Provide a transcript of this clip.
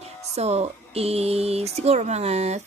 So, siguro mga